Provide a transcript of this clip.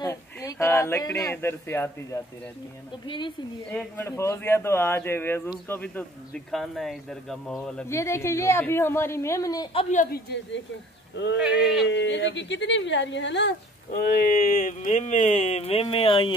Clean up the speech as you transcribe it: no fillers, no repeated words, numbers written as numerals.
हाँ, लकड़ी इधर से आती जाती रहती है ना, तो फिर इसीलिए। एक मिनट फौजिया तो आ जाए, उसको भी तो दिखाना है इधर का माहौल। ये देखिए, ये अभी हमारी मैम ने अभी अभी देखे, ये देखिए कितनी प्यारी है ना। ओए मेमे मेमे आई।